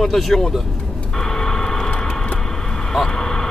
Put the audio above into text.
De la Gironde. Ah.